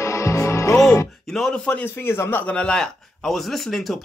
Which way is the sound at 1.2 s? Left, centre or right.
Centre.